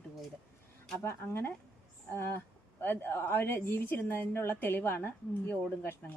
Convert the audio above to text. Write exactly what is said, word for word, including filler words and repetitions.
പോയത്. അപ്പം അങ്ങനെ അവർ ജീവിച്ചിരുന്നതിനുള്ള തെളിവാണ് ഈ ഓടും കഷ്ണങ്ങൾ.